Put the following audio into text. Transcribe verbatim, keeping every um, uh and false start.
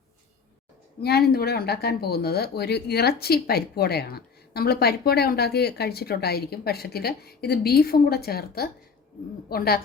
ഞാനിന്നിവിടെ ഉണ്ടാക്കാൻ പോകുന്നത് ഒരു ഇറച്ചി പരിപ്പുവടയാണ്. നമ്മൾ പരിപ്പുവട ഉണ്ടാക്കി കഴിച്ചിട്ടുണ്ടായിരിക്കും, പക്ഷേങ്കിൽ ഇത് ബീഫും കൂടെ ചേർത്ത് ഉണ്ടാക്കുന്ന.